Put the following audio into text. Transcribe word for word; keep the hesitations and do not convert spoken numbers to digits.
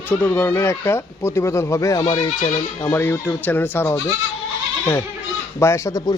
ছোট ধরনের একটা প্রতিবেদন হবে আমার এই চ্যানেল, আমার ইউটিউব চ্যানেলে ছাড়া হবে। হ্যাঁ, ভাইয়ের সাথে।